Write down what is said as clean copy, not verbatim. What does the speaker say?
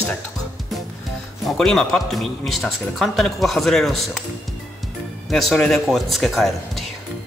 したりとか、これ今パッと見したんですけど、簡単にここ外れるんですよ。でそれでこう付け替えるっていう。